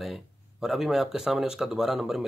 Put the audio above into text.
हैं। और अभी मैं आपके सामने उसका दोबारा नंबर।